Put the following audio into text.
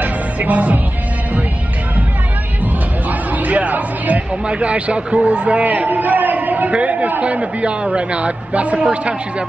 Yeah. Oh my gosh, how cool is that? Peyton is playing the VR right now. That's the first time she's ever